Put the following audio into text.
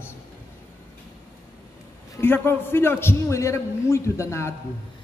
E Jacó, filhotinho, ele era muito danado.